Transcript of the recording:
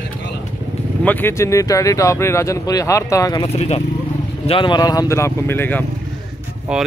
मक्खी चिन्नी, टैडी टापरी, राजनपुरी, हर तरह का नस्ली का जानवर अल्हम्दुलिल्लाह आपको मिलेगा। और।